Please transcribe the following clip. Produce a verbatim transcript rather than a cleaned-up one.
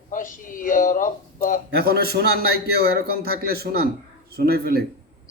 خشي ربه। এখনো শোনান নাই কেউ, এরকম থাকলে শোনান, শুনে ফেলে।